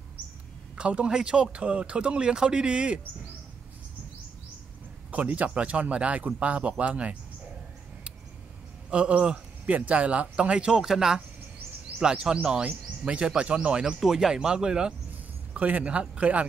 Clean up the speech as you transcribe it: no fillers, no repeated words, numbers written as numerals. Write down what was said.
เขาต้องให้โชคเธอ เธอต้องเลี้ยงเขาดีๆ คนที่จับปลาช่อนมาได้คุณป้าบอกว่าไง เออ เปลี่ยนใจละ ต้องให้โชคฉันนะ ปลาช่อนน้อย ไม่ใช่ปลาช่อนน้อยนะ ตัวใหญ่มากเลยนะ เคยเห็นฮะ เคยอ่าน